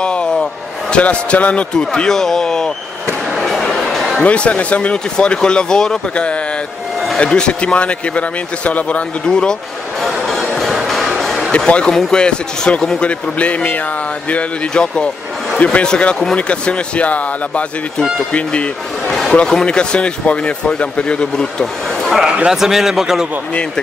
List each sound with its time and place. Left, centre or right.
0.0 s music: centre
0.9 s speech: left
1.8 s speech: centre
3.3 s a sound: centre
3.8 s music: centre
4.2 s speech: left
9.2 s speech: centre
10.0 s music: centre
11.5 s speech: left
11.9 s speech: centre
12.2 s speech: centre
14.3 s speech: centre
22.0 s a man's voice: centre